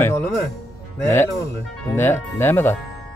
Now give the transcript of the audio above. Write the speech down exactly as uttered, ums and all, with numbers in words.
Boldumy? Ne boldy? Ne, näme zat?